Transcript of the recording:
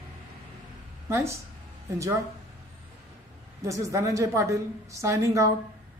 Nice. Enjoy. This is Dhananjay Patil signing out.